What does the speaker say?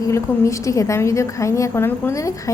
এগুলো খুব মিষ্টি খেতে, আমি যদিও খাইনি এখন, আমি কোনোদিনই খাই।